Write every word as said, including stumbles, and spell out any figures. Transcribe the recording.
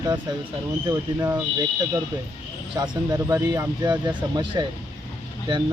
स- सर्वांच्या वतीनं व्यक्त करतो आहे. शासन दरबारी आमच्या ज्या समस्या आहेत त्यांना.